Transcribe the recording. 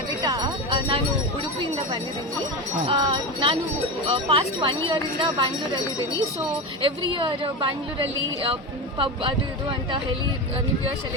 ಕವಿತಾ, ನಾನು ಉಡುಪಿಯಿಂದ ಬಂದಿದ್ದೀನಿ. ನಾನು past one ಇಯರಿಂದ ಬ್ಯಾಂಗ್ಳೂರಲ್ಲಿದ್ದೀನಿ. So every year ಬ್ಯಾಂಗ್ಳೂರಲ್ಲಿ ಪಬ್ ಅದು ಇದು ಅಂತ ಹೇಳಿ ನ್ಯೂ ಇಯರ್.